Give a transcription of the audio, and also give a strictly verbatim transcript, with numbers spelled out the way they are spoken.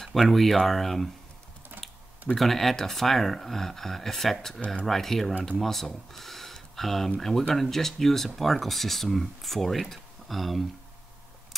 When we are um, we're gonna add a fire uh, uh, effect uh, right here around the muzzle, um, and we're gonna just use a particle system for it. Um,